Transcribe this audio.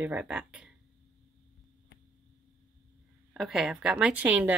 Be right back. Okay, I've got my chain